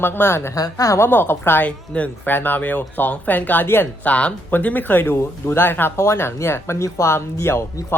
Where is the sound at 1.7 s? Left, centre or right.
Left.